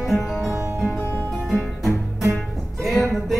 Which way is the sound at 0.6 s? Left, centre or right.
Right.